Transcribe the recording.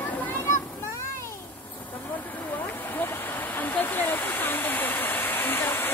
Light up mine. Someone to do what? Uncle की वजह से शांत।